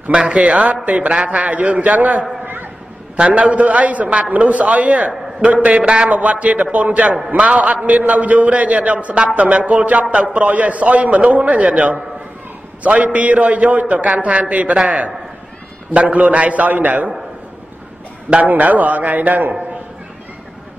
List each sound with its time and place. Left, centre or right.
0.1 s a man's voice: centre
2.4 s a sound: right
3.2 s a man's voice: right
18.3 s a man's voice: right